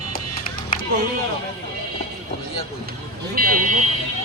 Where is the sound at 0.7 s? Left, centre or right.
Left.